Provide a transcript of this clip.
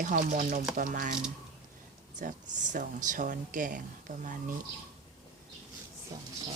ฮอร์โมนนมประมาณ สัก2ช้อนแกงประมาณนี้2ช้อน